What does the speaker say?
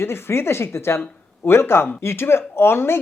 যদি ফ্রিতে শিখতে চান, welcome. ইউটিউবে অনেক।